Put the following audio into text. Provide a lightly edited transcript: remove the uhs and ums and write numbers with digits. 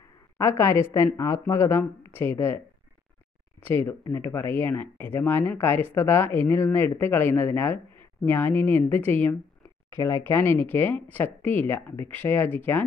ആ കാര്യസ്ഥൻ ആത്മഗതം ചെയ്തു. എന്നിട്ട് പറയുകയാണ്, യജമാനൻ കാര്യസ്ഥത എന്നിൽ നിന്ന് എടുത്തു കളയുന്നതിനാൽ ഞാനിനി എന്ത് ചെയ്യും? കിളയ്ക്കാൻ എനിക്ക് ശക്തിയില്ല, ഭിക്ഷയാചിക്കാൻ.